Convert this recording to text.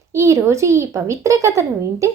ఈరోజు ఈ పవిత్ర కథను వింటే.